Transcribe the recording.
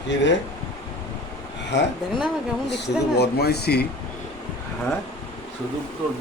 কি রে? হ্যাঁ, দেখ না কেমন দেখছি। শুধু বদমাইশি। হ্যাঁ, শুধু তোর।